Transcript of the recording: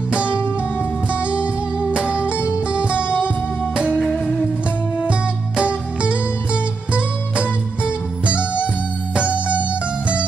(no speech)